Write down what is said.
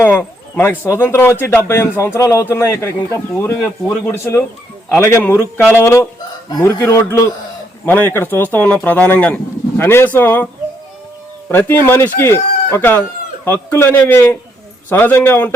మనకి స్వతంత్రం వచ్చి 78 సంవత్సరాలు అవుతున్నాయి. ఇక్కడికి ఇంకా పూరి గుడిసెలు, అలాగే మురుగు కాలువలు, మురికి రోడ్లు మనం ఇక్కడ చూస్తూ ఉన్నాం. ప్రధానంగా కనీసం ప్రతి మనిషికి ఒక హక్కులు అనేవి సహజంగా ఉంటాయి.